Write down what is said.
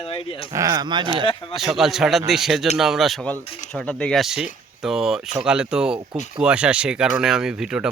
হ্যাঁ, সকাল 6টার দিক, সেজন্য আমরা সকাল 6টার দিকে আসছি। তো সকালে তো খুব কুয়াশা, সেই কারণে আমি ভিডিওটা।